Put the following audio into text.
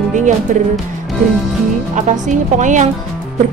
Yang bergerigi, apa sih pokoknya yang.